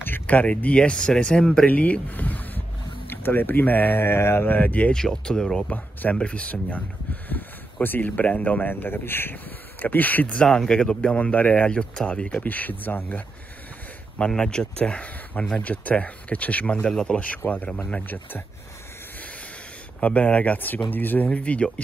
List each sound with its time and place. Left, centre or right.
0.0 s speech: left; by 1.7 s centre
1.7 s speech: left
4.9 s speech: centre; by 10.4 s left
10.4 s speech: centre
11.1 s speech: left
14.1 s speech: centre
18.0 s speech: left
20.0 s speech: left